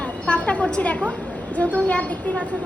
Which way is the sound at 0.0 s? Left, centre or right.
Left.